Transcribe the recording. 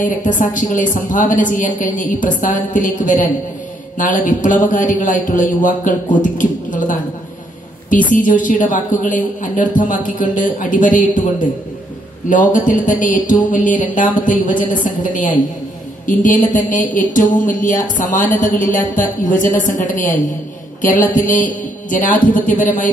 രക്തസാക്ഷികളെ സംഭാവന ചെയ്യാൻ കഴിഞ്ഞ ഈ പ്രസ്ഥാനത്തിലേക്ക് വരാൻ നാളെ വിപ്ലവകാരികളായിട്ടുള്ള യുവാക്കൾ കൊതിക്കും എന്നുള്ളതാണ്. PC ജോഷിയുടെ വാക്കുകളെ അന്വർത്ഥമാക്കിക്കൊണ്ട് അടിവരയിട്ടുകൊണ്ട് ലോകത്തിൽ തന്നെ ഏറ്റവും വലിയ രണ്ടാമത്തെ യുവജന സംഘടനയായി, ഇന്ത്യയിലെ തന്നെ ഏറ്റവും വലിയ സമാനതകളില്ലാത്ത യുവജന സംഘടനയായി, കേരളത്തിലെ ജനാധിപത്യപരമായ